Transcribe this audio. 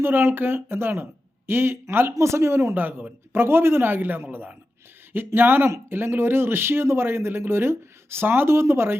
ഒരാൾക്ക് എന്താണ് ഈ ആത്മസംയമനം ഉണ്ടാകുവൻ പ്രകോപിതനാകില്ല എന്നുള്ളതാണ്. ഈ ജ്ഞാനം ഇല്ലെങ്കിൽ ഒരു ഋഷി എന്ന് പറയുന്നില്ലെങ്കിൽ ഒരു സാധു എന്ന് പറയുന്ന.